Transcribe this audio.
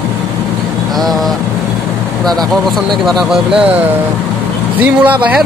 কিবা ডাকৰ বচন নে কিবা এটা কয় বোলে, যি মূলা বাঢ়ে।